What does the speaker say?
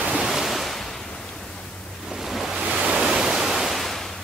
(no speech)